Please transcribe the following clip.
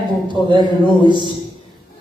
Небу повернусь.